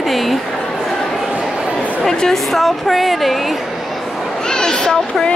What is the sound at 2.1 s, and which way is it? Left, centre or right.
A woman's voice, centre.